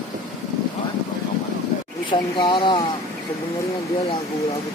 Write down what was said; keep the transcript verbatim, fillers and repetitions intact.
Nusantara sebenarnya dia lagu-lagu.